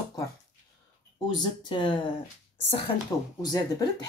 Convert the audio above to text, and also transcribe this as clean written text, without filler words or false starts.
سكر وزدت سخنته وزاد برد.